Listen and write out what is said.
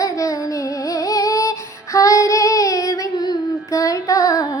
Hare Venkata.